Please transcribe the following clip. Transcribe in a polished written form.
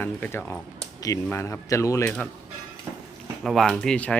มันก็จะออกกลิ่นมานะครับ จะรู้เลยครับ ระหว่างที่ใช้